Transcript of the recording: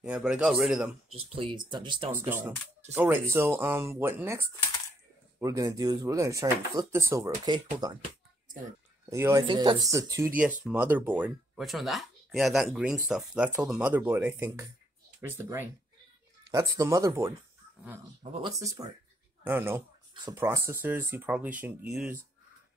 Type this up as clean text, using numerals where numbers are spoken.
Yeah, but I got rid of them. Just please, don't. Just Alright, so, what next we're gonna do is we're gonna try and flip this over, okay? Hold on. Yo, I think that's the 2DS motherboard. Which one, that? Yeah, that green stuff. That's all the motherboard, I think. Where's the brain? That's the motherboard. Oh, what's this part? I don't know. So processors you probably shouldn't use.